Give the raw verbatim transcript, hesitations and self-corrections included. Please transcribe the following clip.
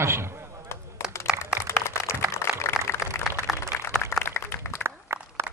Pasha.